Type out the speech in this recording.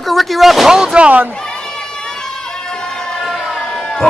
Ricky Rock holds on.